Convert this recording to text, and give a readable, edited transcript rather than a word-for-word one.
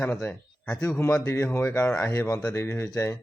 নাযায়। ৰাতিও ঘুমাত দেৰি হয়, কাৰণ আহি পাওঁতে দেৰি হৈ যায়।